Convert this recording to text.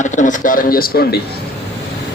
నమస్కారం చేసుకోండి.